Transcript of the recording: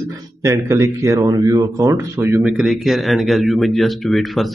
And click here on view account. So you may click here and guys, you may just wait for